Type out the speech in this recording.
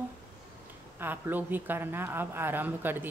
आप लोग भी करना अब आरंभ कर दीजिए।